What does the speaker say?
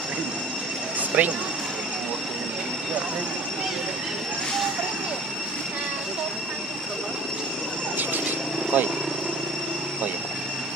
Spring. កុយ កុយ។